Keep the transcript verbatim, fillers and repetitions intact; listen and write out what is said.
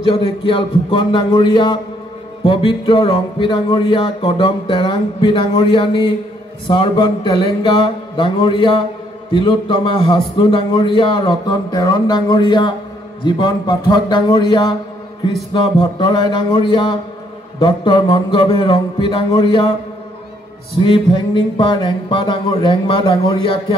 ঢেকিয়াল ফুকন ডাঙৰীয়া, পবিত্ৰ ৰংপি ডাঙৰীয়া, কদম তেৰাংপি ডাঙৰীয়ানী, চাৰবন তেলেংগা ডাঙৰীয়া, তিলোত্তমা হাছনু ডাঙৰীয়া, ৰতন তেৰণ ডাঙৰীয়া, জীৱন পাঠক ডাঙৰীয়া, কৃষ্ণ ভট্টৰায় ডাঙৰীয়া, ডক্টৰ মনগভে ৰংপি ডাঙৰীয়া, শ্ৰী ফেংনিংপা ৰেংপা ডাঙ ৰেংমা ডাঙৰীয়াকে।